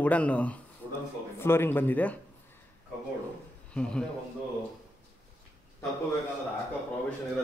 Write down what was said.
Wooden flooring ಬಂದಿದೆ. Cupboard, ಮತ್ತೆ ಒಂದು ಟಬ್ ಬೇಕಂದ್ರೆ ಹಾಕೋ ಪ್ರಾವಿಷನ್ ಇರೋ.